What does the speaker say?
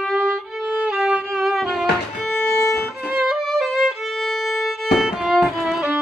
(no speech)